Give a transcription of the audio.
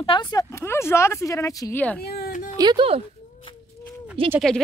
Tá ansiosa. Não joga sujeira na tia. Mariana. E tu? Gente, aqui é de